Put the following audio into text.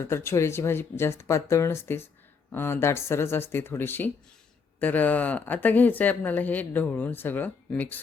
तर छोलेची भाजी जास्त पातळ नसतेच, दाटसरच असते थोडीशी. तर आता घ्यायचं आहे आपल्याला हे ढवळून सगळं मिक्स.